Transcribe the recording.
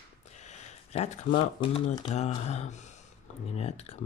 რა თქმა უნდა. რა თქმა.